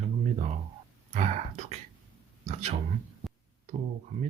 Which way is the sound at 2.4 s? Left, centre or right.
Right.